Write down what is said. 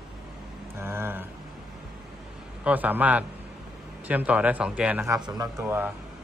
ก็สามารถ เชื่อมต่อได้ 2 แกนนะครับสำหรับตัว